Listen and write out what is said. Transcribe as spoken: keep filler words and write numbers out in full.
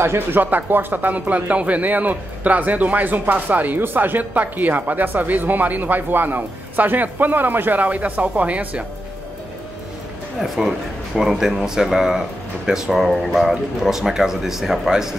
Sargento J. Costa tá no plantão Veneno, trazendo mais um passarinho. E o sargento tá aqui, rapaz. Dessa vez o Romarinho não vai voar, não. Sargento, panorama geral aí dessa ocorrência. É, foi, foram denúncias lá do pessoal lá próximo à casa desse rapaz.